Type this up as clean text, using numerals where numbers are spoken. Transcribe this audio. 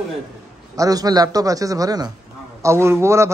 अरे उसमें लैपटॉप अच्छे से भरे ना, और वो वाला।